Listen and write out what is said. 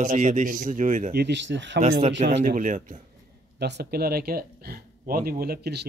Yedishisi joyida. Yedishisi hamma yo'g'i Dastlabki qanday bo'lyapti? Dastlabkilar aka, vodiy bo'ylab kelish.